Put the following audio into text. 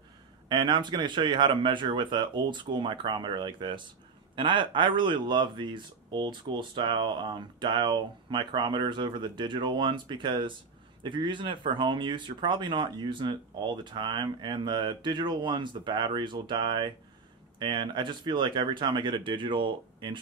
And now I'm just going to show you how to measure with an old school micrometer like this. And I really love these old school style dial micrometers over the digital ones, because if you're using it for home use, you're probably not using it all the time. And the digital ones, the batteries will die. And I just feel like every time I get a digital